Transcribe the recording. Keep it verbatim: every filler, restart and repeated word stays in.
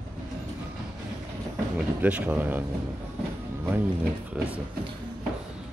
Guck mal, die Blechkarre an. Meine Fresse.